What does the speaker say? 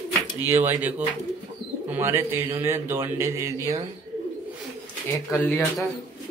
ये भाई देखो हमारे तेजू ने 2 अंडे दे दिया, एक कर लिया था।